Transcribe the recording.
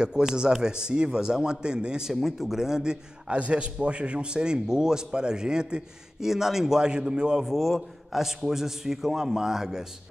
Coisas aversivas, há uma tendência muito grande as respostas não serem boas para a gente e, na linguagem do meu avô, as coisas ficam amargas.